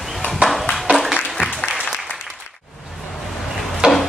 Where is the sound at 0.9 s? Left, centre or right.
Centre.